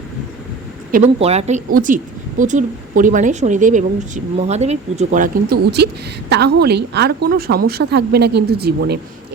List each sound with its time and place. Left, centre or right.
0.9 s speech: right